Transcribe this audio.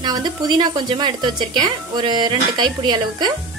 நான் வந்து புதினா கொஞ்சமாக எடுத்து வச்சிருக்கேன், ஒரு 2 கைப்பிடி அளவுக்கு.